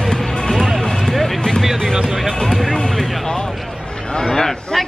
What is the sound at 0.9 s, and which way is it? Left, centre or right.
Vehicle, centre.